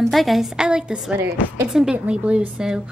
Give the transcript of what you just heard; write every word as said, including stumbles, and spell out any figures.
Bye guys. I like this sweater. It's in Bentley blue, so.